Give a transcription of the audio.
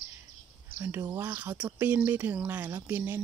มาดูว่าเขาจะปีนไปถึงไหนแล้วปีนได้